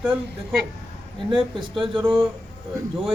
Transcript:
پسٹل دیکھو، ایہنے پسٹل جدوں جو۔